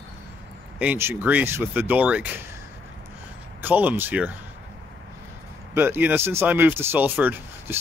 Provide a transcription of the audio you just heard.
Ancient Greece with the Doric columns here. But, you know, since I moved to Salford just